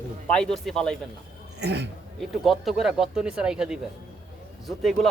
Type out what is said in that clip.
পাই ধরছি ফালাইবেন না, একটু গর্ত করে গর্ত নিচে রাইখা দিবেন। জুতো এগুলো।